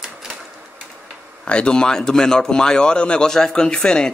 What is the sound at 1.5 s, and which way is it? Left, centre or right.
Speech, centre.